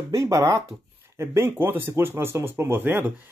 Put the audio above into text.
Bem barato, é bem em conta esse curso que nós estamos promovendo.